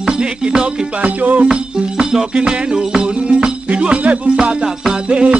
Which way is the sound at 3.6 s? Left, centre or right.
Right.